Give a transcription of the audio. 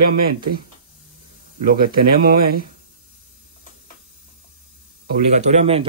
Lo que tenemos es, obligatoriamente.